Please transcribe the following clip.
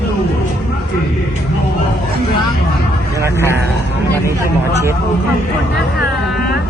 นี่นะคะวันนี้ที่หมอชิด ขอบคุณนะคะ